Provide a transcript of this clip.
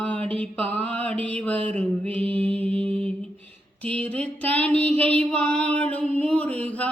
பாடி பாடி வருவே. திருத்தணிகை வாழும் முருகா.